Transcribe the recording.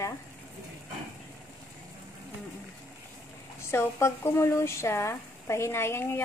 So, pag kumulo siya, pahinayan nyo.